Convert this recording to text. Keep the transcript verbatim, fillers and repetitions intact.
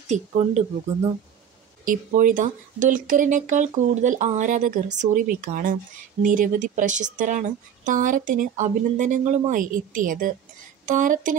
കൊണ്ടുപോകുന്നു. ഇപ്പോഴിതാ ദുൽഖറിനേക്കാൾ കൂടുതൽ ആരാധകർ സുറുമിക്കാണ്. നിരവധി പ്രശസ്തരാണ് താരത്തിന് അഭിനന്ദനങ്ങളുമായി എത്തിയത്. താരത്തിന്.